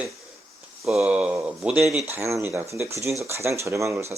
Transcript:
모델이 다양합니다. 근데 그 중에서 가장 저렴한 걸 샀어요.